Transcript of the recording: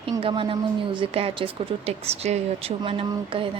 ఇంకా మనము music add చేసుకోవచ్చు, టెక్స్ట్ చేయొచ్చు. మనం ఇంకా ఏదైనా.